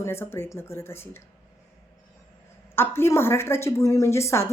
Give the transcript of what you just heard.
प्रयत्न करत असेल. आपली महाराष्ट्राची भूमी म्हणजे साधू.